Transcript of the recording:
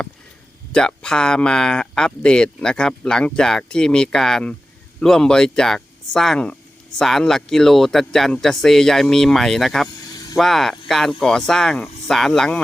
จะพามาอัปเดตนะครับ หลังจากที่มีการร่วมบริจาคสร้างศาลหลักกิโลตะจันจะเซยายมีใหม่นะครับ ว่าการก่อสร้างศาลหลัง